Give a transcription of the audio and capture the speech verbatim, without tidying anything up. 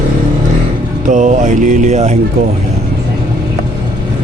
Ito ay liliyahin ko. Yan.